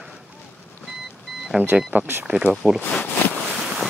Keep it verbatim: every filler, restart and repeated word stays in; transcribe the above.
M C Box B dua puluh.